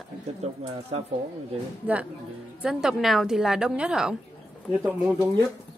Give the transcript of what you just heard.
Dân tộc Sa Phó. Dạ. Dân tộc nào thì là đông nhất hả ông? Dân tộc Mông đông nhất.